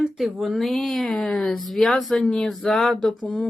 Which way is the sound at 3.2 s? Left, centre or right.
Left.